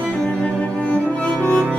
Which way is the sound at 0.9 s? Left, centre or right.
Left.